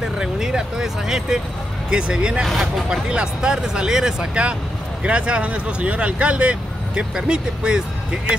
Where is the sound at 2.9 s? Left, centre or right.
Centre.